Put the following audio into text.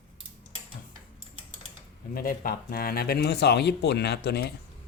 มันไม่ได้ปรับนานนะ เป็นมือสองญี่ปุ่นนะครับตัวนี้